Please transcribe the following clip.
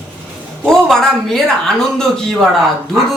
ও বাড়া, মেয়ের আনন্দ কি বাড়া, দুধ।